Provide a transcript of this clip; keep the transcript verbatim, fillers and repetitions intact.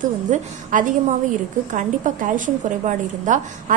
வந்து அதிகமாகவே இருக்குது. கண்டிப்பாக கால்சியம் குறைபாடு இருந்தால்.